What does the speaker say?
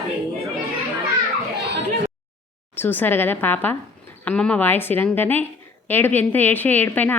చూసారు కదా, పాప అమ్మమ్మ వాయిస్ వినంగానే ఏడుపు, ఎంత ఏడ్చే ఏడుపైనా.